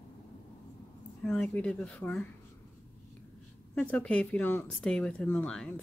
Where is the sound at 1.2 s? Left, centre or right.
Centre.